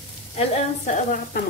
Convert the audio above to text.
الآن سأضع الطماطم.